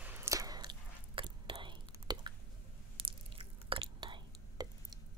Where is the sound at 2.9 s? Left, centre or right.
Right.